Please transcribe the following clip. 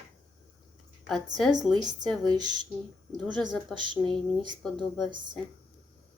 А це з листя вишні. Дуже запашний, мені сподобався.